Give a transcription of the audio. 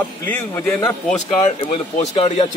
Please मुझे ना post card या।